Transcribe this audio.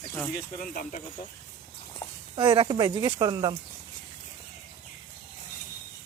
একটু জিজ্ঞেস করেন দামটা কত। এই রাকিব ভাই, জিজ্ঞেস করেন দাম।